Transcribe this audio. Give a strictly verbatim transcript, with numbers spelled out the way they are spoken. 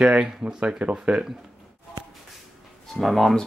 Okay, looks like it'll fit. So my mom's